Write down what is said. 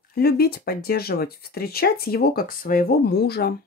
Любить, поддерживать, встречать его как своего мужа.